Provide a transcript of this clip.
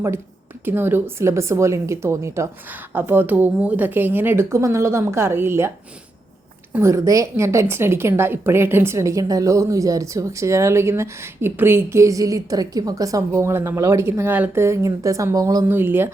പഠിപ്പിക്കുന്ന ഒരു സിലബസ് പോലെ എനിക്ക് തോന്നിട്ടോ. അപ്പോൾ തോമു ഇതൊക്കെ എങ്ങനെ എടുക്കുമെന്നുള്ളത് നമുക്കറിയില്ല. വെറുതെ ഞാൻ ടെൻഷൻ അടിക്കണ്ട, ഇപ്പോഴേ ടെൻഷൻ അടിക്കണ്ടല്ലോ എന്ന് വിചാരിച്ചു. പക്ഷേ ഞാൻ ആലോചിക്കുന്ന ഈ പ്രീ KGയിൽ ഇത്രയ്ക്കുമൊക്കെ സംഭവങ്ങൾ, നമ്മൾ പഠിക്കുന്ന കാലത്ത് ഇങ്ങനത്തെ സംഭവങ്ങളൊന്നും ഇല്ല.